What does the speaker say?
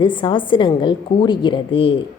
சாஸ்திரங்கள் கூறுகிறது.